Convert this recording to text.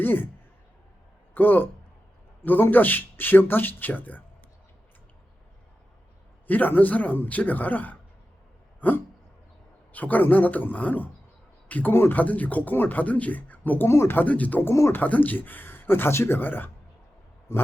그 노동자 시험 다시 쳐야 돼. 일하는 사람 집에 가라. 어? 손가락 나놨다가 많어. 귓구멍을 파든지 콧구멍을 파든지 목구멍을 파든지 똥구멍을 파든지 다 집에 가라.